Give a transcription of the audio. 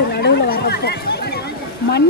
நடுவில் வர்றப்போ மண்.